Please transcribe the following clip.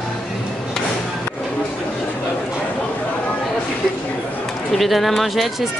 Tu lui donnes à manger à Chester?